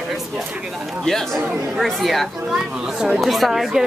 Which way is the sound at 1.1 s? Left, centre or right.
Centre.